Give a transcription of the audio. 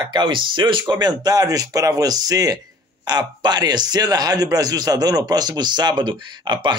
Cá os seus comentários para você aparecer na Rádio Brasil Cidadão no próximo sábado, a partir